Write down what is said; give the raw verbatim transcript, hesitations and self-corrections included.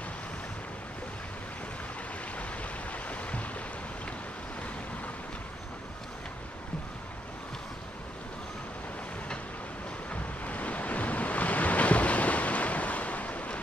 (no speech)